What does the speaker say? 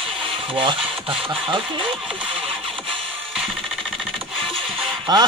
Wow. Okay.